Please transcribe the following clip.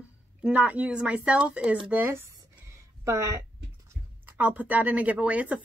Not use myself is this, but I'll put that in a giveaway. It's a